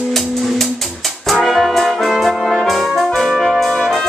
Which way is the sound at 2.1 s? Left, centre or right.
Centre.